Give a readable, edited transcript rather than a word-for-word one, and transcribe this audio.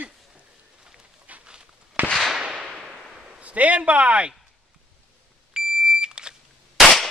Stand by.